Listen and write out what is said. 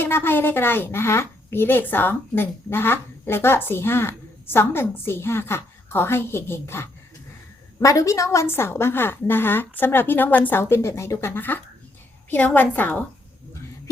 หน้าไพ่เลขอะไรนะคะ มีเลข 2 1 นะคะ แล้วก็ 4 5 2 1 4 5 ค่ะ ขอให้เฮงๆค่ะ มาดูพี่น้องวันเสาร์บ้างค่ะนะคะสำหรับพี่น้องวันเสาร์เป็นแบบไหนดูกันนะคะ พี่น้องวันเสาร์